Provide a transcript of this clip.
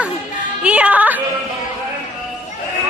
Iyo.